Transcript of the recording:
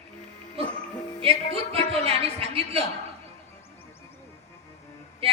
मग एक दूत पाठवला आणि सांगितलं. त्या.